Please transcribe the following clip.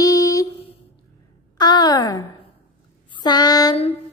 一、二、三。